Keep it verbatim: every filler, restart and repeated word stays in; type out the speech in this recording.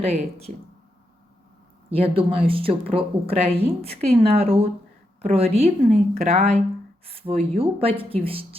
Треті. Я думаю, що про український народ, про рідний край, свою батьківщину.